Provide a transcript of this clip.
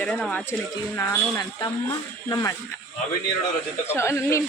ನಾವು ಆಚೆ ನಿಂತೀವಿ, ನಾನು, ನನ್ನ ತಮ್ಮ, ನಮ್ಮ ಅಣ್ಣ. ಸೊ ನೀನು.